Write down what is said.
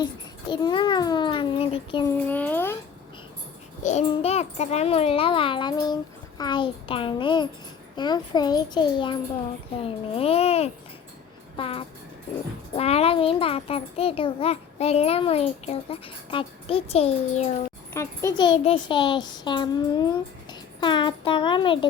ഇന്ന് നമ്മൾ വന്നിരിക്കുന്നത് എന്റെ അത്രമുള്ള വളമീൻ ആയിട്ടാണ്. ഞാൻ ഫ്രൈ ചെയ്യാൻ പോകുകയാണ്. വാളമീൻ പാത്രത്തിൽ ഇടുക, വെള്ളമൊഴിക്കുക, കട്ട് ചെയ്യൂ. കട്ട് ചെയ്ത ശേഷം പാത്രം എടുക്കുക.